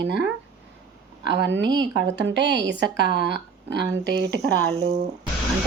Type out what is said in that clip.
అవన్నీ కడుతుంటే ఇసుక అంటే ఇటుక రాళ్ళు అంటే.